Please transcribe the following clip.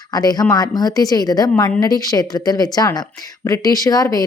അദ്ദേഹം ആത്മഹത്യ ചെയ്തത് മണ്ണടി ക്ഷേത്രത്തിൽ വെച്ചാണ്. ബ്രിട്ടീഷുകാർ.